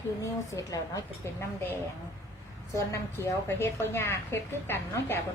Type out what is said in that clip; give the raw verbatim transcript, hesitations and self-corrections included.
ที่นิ้วเสร็จแล้วเนาะจะเป็นน้ำแดง ส่วนน้ำเขียวก็เฮ็ดบ่ยากเฮ็ดคือกันเนาะจ้ะ。